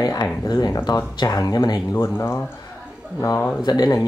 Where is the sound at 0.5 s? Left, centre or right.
Left.